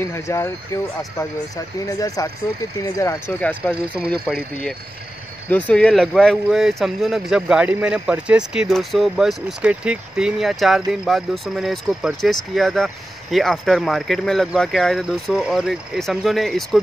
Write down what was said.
3000 के आसपास दोस्तों, 3700 के 3800 के आसपास दोस्तों मुझे पड़ी थी ये। दोस्तों ये लगवाए हुए समझो ना, जब गाड़ी मैंने परचेज़ की दोस्तों, बस उसके ठीक 3 या 4 दिन बाद दोस्तों मैंने इसको परचेज़ किया था। ये आफ्टर मार्केट में लगवा के आया था दोस्तों। और समझो ना इसको।